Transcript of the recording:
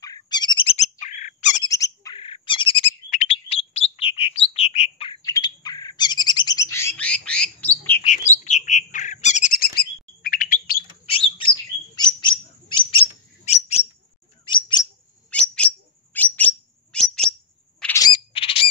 (no speech)